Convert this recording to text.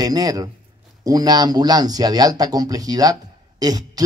Tener una ambulancia de alta complejidad es